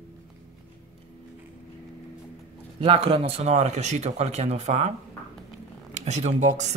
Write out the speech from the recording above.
La colonna sonora che è uscito qualche anno fa, è uscito un box.